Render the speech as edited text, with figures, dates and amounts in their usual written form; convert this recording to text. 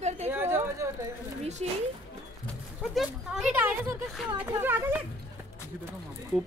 देखो विशी। ये डायनासोर का शो।